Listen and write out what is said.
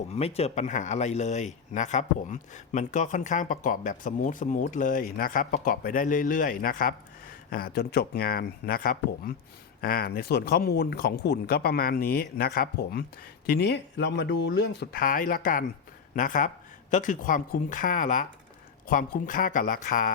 ผมไม่เจอปัญหาอะไรเลยนะครับผมมันก็ค่อนข้างประกอบแบบ smooth smooth เลยนะครับ ประกอบไปได้เรื่อยๆนะครับ จนจบงานนะครับผมในส่วนข้อมูลของหุ่นก็ประมาณนี้นะครับผมทีนี้เรามาดูเรื่องสุดท้ายละกันนะครับ ก็คือความคุ้มค่าละ ความคุ้มค่ากับราคา